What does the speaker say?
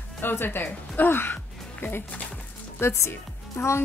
Oh, it's right there. Ugh. Okay. Let's see. How long